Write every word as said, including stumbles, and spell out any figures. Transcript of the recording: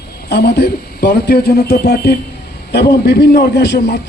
আমাদের ভারতীয় জনতা পার্টির এবং বিভিন্ন অর্গানাইজেশন।